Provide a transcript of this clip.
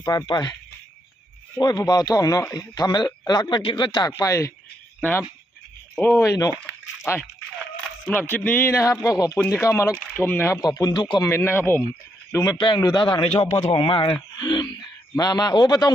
ไปไป โอ้ยผู้บ่าวท่องเนาะทำให้รักแล้วก็จากไป นะครับ โอ้ยเนาะไป สำหรับคลิปนี้นะครับ ก็ขอบคุณที่เข้ามารับชมนะครับ ขอบคุณทุกคอมเมนต์นะครับผม ดูแม่แป้งดูท่าทางที่ชอบพ่อทองมากนะ มามาโอ้ไม่ต้อง